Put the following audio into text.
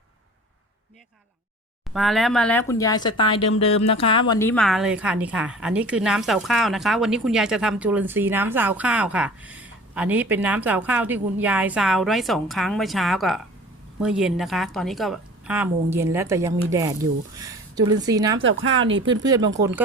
เนี่ยค่ะ มาแล้วมาแล้วคุณยายสไตล์เดิมๆนะคะ วันนี้มาเลยค่ะนี่ค่ะ อันนี้คือน้ำซาวข้าวนะคะ วันนี้คุณยายจะทำจุลินทรีย์น้ำซาวข้าวค่ะ อันนี้เป็นน้ำซาวข้าวที่คุณยายซาวไว้สองครั้งเมื่อเช้ากับเมื่อเย็นนะคะ ตอนนี้ก็5 โมงเย็นแล้วแต่ยังมีแดดอยู่ จุลินทรีย์น้ำซาวข้าวนี่เพื่อนๆบางคนก็